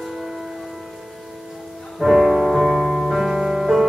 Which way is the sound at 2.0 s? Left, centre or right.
Centre.